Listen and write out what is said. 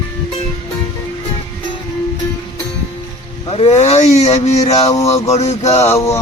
అరే ఏమి రావు కొడుకా.